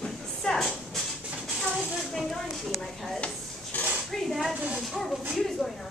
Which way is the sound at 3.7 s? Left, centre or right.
Left.